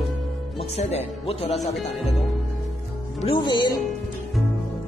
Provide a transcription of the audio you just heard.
मकसद है वो थोड़ा सा बताने लगा हूँ। Blue whale.